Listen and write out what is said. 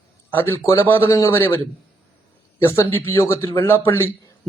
അതിൽ കൊലപാതകങ്ങൾ വരെ വരും. SNDP യോഗത്തിൽ വെള്ളാപ്പള്ളി.